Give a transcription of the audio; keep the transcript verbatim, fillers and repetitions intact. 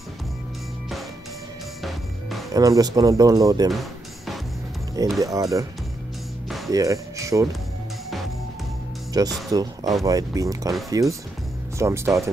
And I'm just gonna download them in the order they should, just to avoid being confused. So I'm starting.